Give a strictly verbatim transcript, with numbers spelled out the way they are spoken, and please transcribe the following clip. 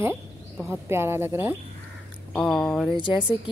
है, बहुत प्यारा लग रहा है। और जैसे कि।